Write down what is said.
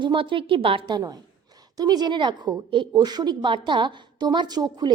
শুধুমাত্র একটি বার্তা নয়, তুমি জেনে রাখো, এই ঐশ্বরিক বার্তা তোমার চোখ খুলে।